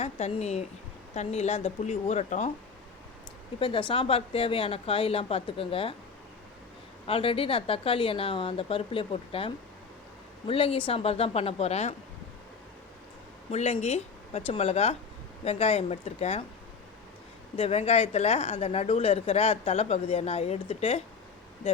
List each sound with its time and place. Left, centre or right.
0.0 s a woman's voice: left
3.6 s a woman's voice: centre
7.1 s a woman's voice: left
13.5 s a woman's voice: left
17.6 s a woman's voice: left